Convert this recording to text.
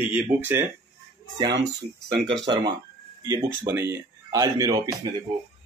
ये बुक्स है श्याम शंकर शर्मा, ये बुक्स बनाई है। आज मेरे ऑफिस में देखो।